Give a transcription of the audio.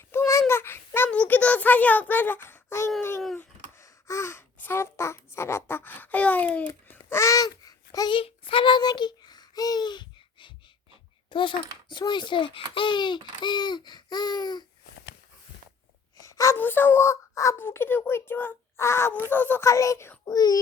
도망가. 나 무기도 사실 없어서. 아잉, 아, 살았다, 살았다. 아유, 아유, 아유. 아, 다시 살아나기. 아이, 누워서 숨어있을래. 아이, 아이, 아. 아, 무서워. 아, 무기 들고 있지만. 아, 무서워서 갈래. 으이.